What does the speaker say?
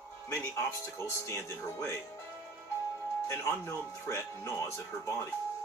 Many obstacles stand in her way. An unknown threat gnaws at her body.